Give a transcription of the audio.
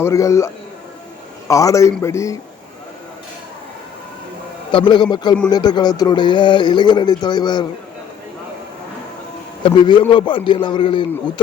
அவர்கள் ஆணையின்படி தமிழக மக்கள் முன்னேற்ற கழகத்தினுடைய இளைஞரணி தலைவர் தம்பி வியங்கோ பாண்டியன் அவர்களின்.